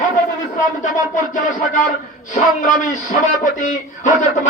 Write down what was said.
হেফাজত ইসলাম জামালপুর জেলা শাখার সংগ্রামী সভাপতি হযরত।